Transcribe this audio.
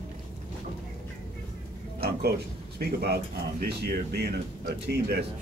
Coach, speak about this year being a team that's